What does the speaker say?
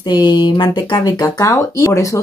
manteca de cacao y por eso